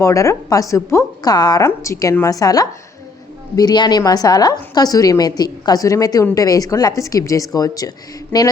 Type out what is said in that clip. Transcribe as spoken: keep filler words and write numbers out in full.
Powder, పసుపు, కారం, chicken masala, biryani masala, kasuri methi. Kasuri methi ఉంటే వేసుకొని, లేకపోతే స్కిప్ చేసుకోవచ్చు. నేను.